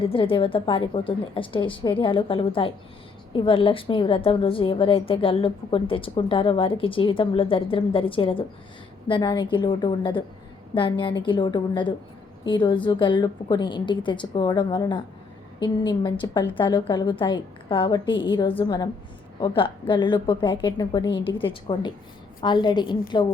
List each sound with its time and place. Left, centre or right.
0.0 s a woman's voice: left